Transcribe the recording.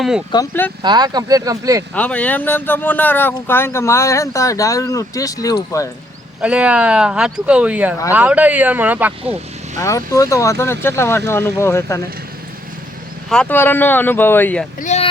હું. કમ્પ્લીટ? હા, complete complete. હા ભાઈ, એમને એમ તો હું ના રાખું, કારણ કે મારે છે ને તારે ડાયરીનું ટેસ્ટ લેવું પડે. એટલે સાચું કહું યાર, આવડે યાર મને પાક્કું. આવડતું હોય તો વાંધો ને. કેટલા વર્ષનો અનુભવ છે તને? 7 વર્ષનો અનુભવ હોય યાર.